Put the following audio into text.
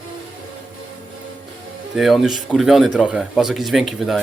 Ty, on już wkurwiony trochę. Patrz, jakie dźwięki wydaje.